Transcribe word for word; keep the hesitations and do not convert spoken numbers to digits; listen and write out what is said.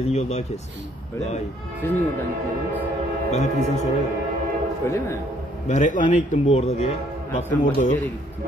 Yol daha keskin. Daha Öyle mi? iyi. Siz niye oradan gitmediniz? Ben hepinizden sonra geldim. Öyle mi? Ben Redline'e gittim bu orada diye. Baktım Ha, sen başka orada yok. yere gittin.